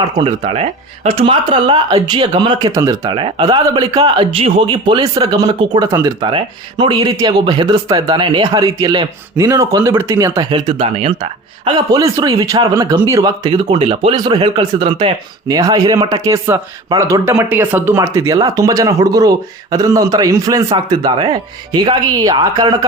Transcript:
ಮಾಡ್ಕೊಂಡಿರ್ತಾಳೆ. ಅಷ್ಟು ಮಾತ್ರ ಅಲ್ಲ, ಅಜ್ಜಿಯ ಗಮನಕ್ಕೆ ತಂದಿರ್ತಾಳೆ. ಅದಾದ ಬಳಿಕ ಅಜ್ಜಿ ಹೋಗಿ ಪೊಲೀಸರ ಗಮನಕ್ಕೂ ಕೂಡ ತಂದಿರ್ತಾರೆ. ನೋಡಿ, ಈ ರೀತಿಯಾಗಿ ಒಬ್ಬ ಹೆದರಿಸ್ತಾ ಇದ್ದಾನೆ, ನೇಹ ರೀತಿಯಲ್ಲೇ ನಿನ್ನನ್ನು ಕೊಂದು ಬಿಡ್ತೀನಿ ಅಂತ ಹೇಳ್ತಿದ್ದಾನೆ ಅಂತ. ಆಗ ಪೊಲೀಸರು ಈ ವಿಚಾರವನ್ನು ಗಂಭೀರವಾಗಿ ತೆಗೆದುಕೊಂಡಿಲ್ಲ. ಪೊಲೀಸರು ಹೇಳ್ಕಳಿಸಿದ್ರಂತೆ, ನೇಹ ಹಿರೇಮಠ ಕೇಸ್ ಬಹಳ ದೊಡ್ಡ ಮಟ್ಟಿಗೆ ಸದ್ದು ಮಾಡ್ತಿದೆಯಲ್ಲ, ತುಂಬಾ ಜನ ಹುಡುಗರು ಅದರಿಂದ ಒಂಥರ ಇನ್ಫ್ಲುಯೆನ್ಸ್ ಆಗ್ತಿದ್ದಾರೆ, ಹೀಗಾಗಿ ಆ ಕಾರಣಕ್ಕಾಗಿ.